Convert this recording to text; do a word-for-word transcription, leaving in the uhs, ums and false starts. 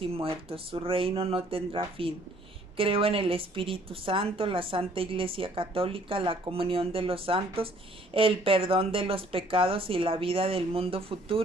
Y muertos. Su reino no tendrá fin. Creo en el Espíritu Santo, la Santa Iglesia Católica, la comunión de los santos, el perdón de los pecados y la vida del mundo futuro.